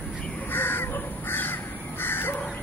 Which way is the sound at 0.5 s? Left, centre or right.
Left.